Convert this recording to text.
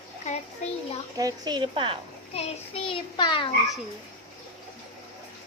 กาแล็กซี่เหรอ กาแล็กซี่หรือเปล่า กาแล็กซี่หรือเปล่า ไม่ชี้